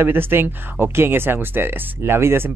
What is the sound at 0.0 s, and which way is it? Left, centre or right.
Speech, right.